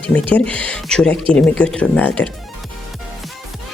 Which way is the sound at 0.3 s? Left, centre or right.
Centre.